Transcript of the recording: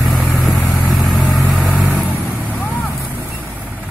(no speech)